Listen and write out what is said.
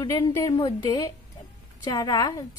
স্টুডেন্টদের মধ্যে যারা